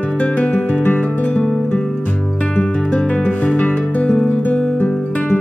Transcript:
(no speech)